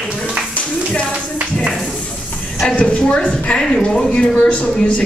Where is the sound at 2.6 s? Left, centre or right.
Centre.